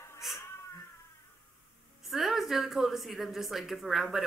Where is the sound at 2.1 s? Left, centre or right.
Centre.